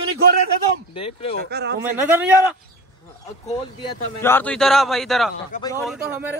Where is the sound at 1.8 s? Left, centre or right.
Centre.